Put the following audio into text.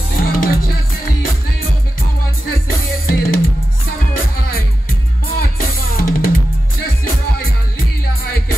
Big up to Jesseline, Naomi Cowan, Tessellated, Samurai, Mortimer, Jesse Ryan, Lila Ike.